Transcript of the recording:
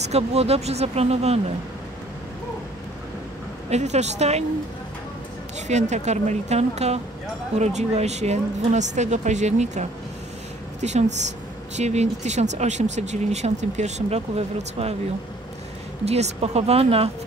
Wszystko było dobrze zaplanowane. Edyta Stein, święta karmelitanka, urodziła się 12 października w 1891 roku we Wrocławiu, gdzie jest pochowana w